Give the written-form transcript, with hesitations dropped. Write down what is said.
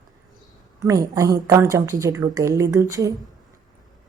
મેં અહીં 3 ચમચી જેટલું તેલ લીધું છે.